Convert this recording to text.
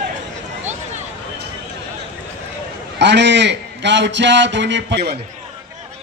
आणि गावच्या दोन्ही वाले.